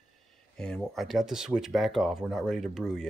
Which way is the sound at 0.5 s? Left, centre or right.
Centre.